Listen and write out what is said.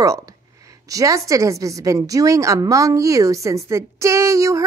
Just as it has been doing among you since the day you heard.